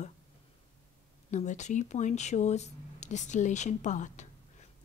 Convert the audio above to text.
Number 3 point shows distillation path.